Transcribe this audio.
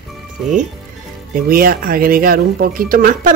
¿Sí? Le voy a agregar un poquito más para